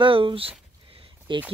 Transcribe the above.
Those. Icky.